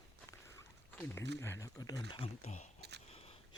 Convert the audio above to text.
ขึ้นหินใหญ่แล้วก็เดินทางต่อ